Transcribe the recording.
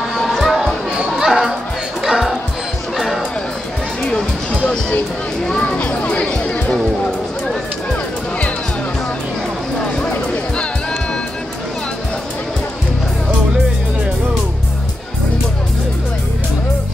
Oh.